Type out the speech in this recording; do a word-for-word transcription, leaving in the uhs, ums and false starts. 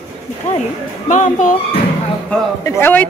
Ni kali. Mambo. Eh, wait.